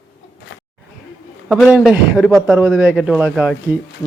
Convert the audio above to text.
അപ്പോൾ വേണ്ടേ ഒരു 10-60 പാക്കറ്റോളമൊക്കെ ആക്കി.